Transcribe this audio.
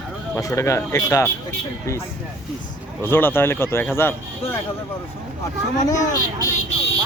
500 টাকা একটা পিস। জোড়া তাহলে কত? 1000? 1000, 1200, 800 মানে।